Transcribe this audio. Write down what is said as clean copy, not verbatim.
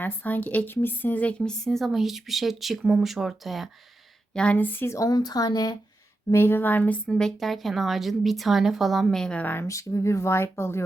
Yani sanki ekmişsiniz ekmişsiniz ama hiçbir şey çıkmamış ortaya. Yani siz 10 tane meyve vermesini beklerken ağacın bir tane falan meyve vermiş gibi bir vibe alıyorum.